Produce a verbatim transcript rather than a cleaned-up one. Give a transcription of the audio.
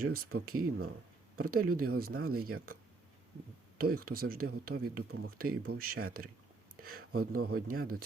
Жив спокійно, проте люди його знали як той, хто завжди готовий допомогти і був щедрий. Одного дня до